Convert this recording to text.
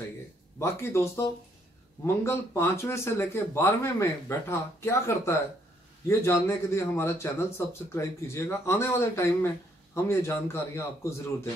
चाहिए। बाकी दोस्तों, मंगल 5वें से लेके 12वें में बैठा क्या करता है, ये जानने के लिए हमारा चैनल सब्सक्राइब कीजिएगा। आने वाले टाइम में हम ये जानकारियां आपको जरूर दें।